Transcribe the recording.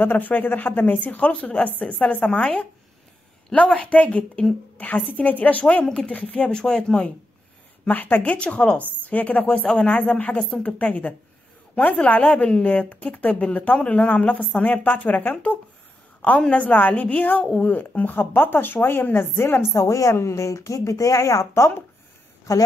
بضرب شوية كده لحد ما يسيل خالص وتبقى سلسه معايا. لو احتاجت ان حسيتي انها تقيلة شوية ممكن تخفيها بشوية مية، ما احتاجتش خلاص هي كده كويس قوي. أنا عايزه اهم حاجة السمك بتاعي ده. وانزل عليها بالكيك بالتمر اللي أنا عاملاه في الصينية بتاعتي وركنته، أقوم نازله عليه بيها ومخبطه شوية، منزله مسويه الكيك بتاعي على التمر. خليها.